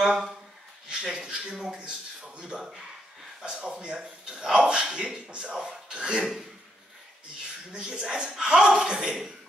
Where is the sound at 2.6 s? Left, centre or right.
Centre.